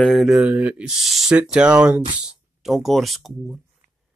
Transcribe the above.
Sit down and don't go to school.